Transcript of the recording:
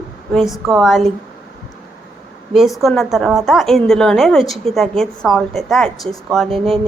వేసుకోవాలి. వేసుకున్న తర్వాత ఇందులోనే రుచికి తగ్గే సాల్ట్ అయితే యాడ్ చేసుకోవాలి. నేను.